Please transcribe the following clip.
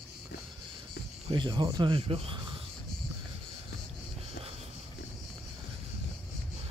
It's a hot day as well.